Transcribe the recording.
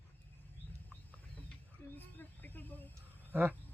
Practical बघ. हा.